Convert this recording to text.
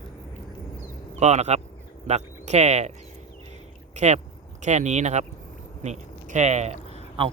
ก็นะครับ ดักแค่นี้นะครับ นี่แค่เอา